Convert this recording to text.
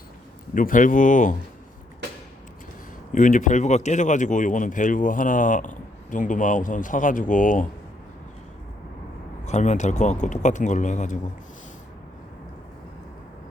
요 밸브, 요 이제 밸브가 깨져가지고 요거는 밸브 하나 정도만 우선 사가지고 갈면 될 것 같고, 똑같은 걸로 해가지고.